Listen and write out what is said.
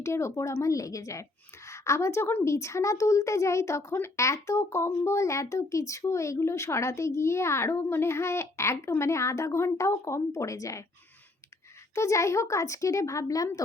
ওপর আমার লেগে যায়। আবার যখন বিছানা তুলতে যাই তখন এত কম্বল, এত কিছু, এগুলো সরাতে গিয়ে আরও মনে হয় মানে আধা ঘন্টাও কম পড়ে যায়। তো যাই হোক, আজকেরে ভাবলাম।